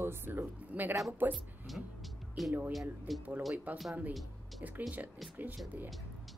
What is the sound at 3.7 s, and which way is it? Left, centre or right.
Speech, right.